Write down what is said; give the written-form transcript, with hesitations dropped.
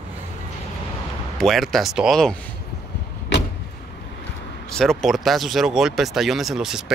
Puertas, todo. Cero portazos, cero golpes, tallones en los espejos.